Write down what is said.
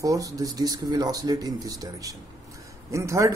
Force, this disc will oscillate in this direction. In third